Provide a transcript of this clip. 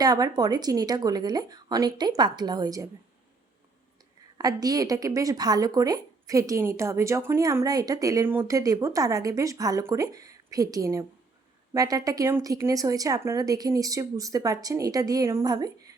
এটা আবার পরে চিনিটা গলে গেলে অনেকটাই পাতলা হয়ে যাবে। আর দিয়ে এটাকে বেশ ভালো করে ফেটিয়ে নিতে হবে। যখনই আমরা এটা তেলের মধ্যে দেব তার আগে বেশ ভালো করে ফেটিয়ে নেব। ব্যাটারটা কীরকম থিকনেস হয়েছে আপনারা দেখে নিশ্চয়ই বুঝতে পারছেন। এটা দিয়ে এরমভাবে